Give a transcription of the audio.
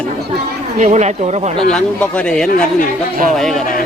นี่คนหลายตัวแล้วพ่อ หลังๆ บ่ค่อยได้เห็นกันกับพ่อไหวก็ได้